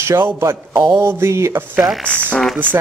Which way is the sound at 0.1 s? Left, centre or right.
Right.